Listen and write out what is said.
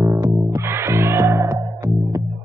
(no speech)